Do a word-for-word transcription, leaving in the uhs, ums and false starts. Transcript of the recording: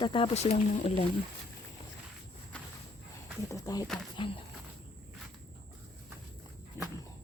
Tatapos lang ng ulan. Dito tayo dadaan. Ayan.